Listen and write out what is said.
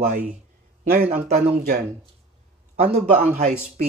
Ngayon, ang tanong dyan, ano ba ang high speed?